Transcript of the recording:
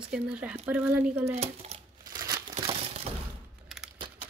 इसके अंदर रैपर वाला निकल रहा है।